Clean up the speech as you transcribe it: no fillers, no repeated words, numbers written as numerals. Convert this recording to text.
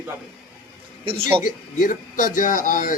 কিন্তু গ্রেপ্তার যা।